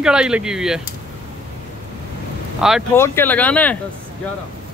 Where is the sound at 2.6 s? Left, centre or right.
Centre.